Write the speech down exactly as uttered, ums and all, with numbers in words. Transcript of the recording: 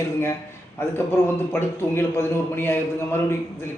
ஆயிடுதுங்க. அதுக்கப்புறம் வந்து படுத்து தூங்கையில் பதினோரு மணி ஆயிடுதுங்க. மறுபடியும் இதில்.